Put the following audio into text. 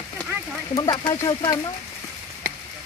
ខ្ញុំដាក់ផ្លែឈើច្រើនមក។